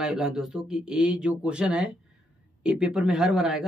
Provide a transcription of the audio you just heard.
दोस्तों कि ये जो क्वेश्चन है ये पेपर में हर बार आएगा।